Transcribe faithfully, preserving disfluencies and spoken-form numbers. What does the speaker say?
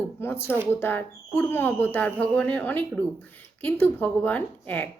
মৎস্য অবতার, কূর্ম অবতার, ভগবানের অনেক রূপ, কিন্তু ভগবান এক।